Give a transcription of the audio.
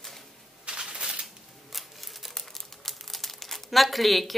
Наклейки.